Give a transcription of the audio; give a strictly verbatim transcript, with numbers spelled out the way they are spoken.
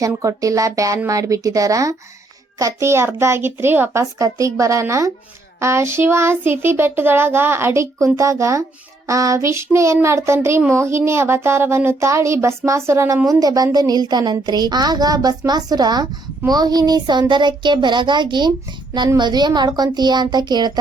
ಕೊಟ್ಟಿಲ್ಲ, ಬ್ಯಾನ್ ಮಾಡಿಬಿಟ್ಟಿದಾರ. ಕತಿ ಅರ್ಧ ಆಗಿತ್ರಿ, ವಾಪಸ್ ಕತಿಗ್ ಬರಾನ. ಆ ಶಿವ ಸೀತಿ ಬೆಟ್ಟದೊಳಗ ಅಡಿಗ್ ಕುಂತಾಗ ಆ ವಿಷ್ಣು ಏನ್ ಮಾಡ್ತಾನ್ರಿ, ಮೋಹಿನಿ ಅವತಾರವನ್ನು ತಾಳಿ ಭಸ್ಮಾಸುರನ ಮುಂದೆ ಬಂದು ನಿಲ್ತಾನಂತ್ರಿ. ಆಗ ಭಸ್ಮಾಸುರ ಮೋಹಿನಿ ಸೌಂದರ್ಯಕ್ಕೆ ಬೆರಗಾಗಿ ನನ್ ಮದುವೆ ಮಾಡ್ಕೊಂತೀಯ ಅಂತ ಕೇಳ್ತಾನ.